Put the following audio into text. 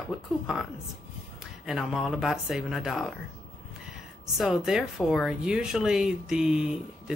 With coupons, and I'm all about saving a dollar. So therefore, usually the